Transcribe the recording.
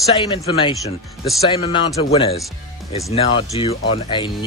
Same information, the same amount of winners is now due on a new.